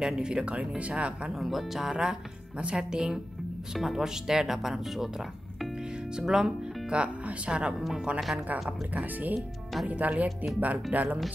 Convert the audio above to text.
Dan di video kali ini saya akan membuat cara men-setting smartwatch T800 Ultra. Sebelum ke cara mengkonekkan ke aplikasi, mari kita lihat di dalam.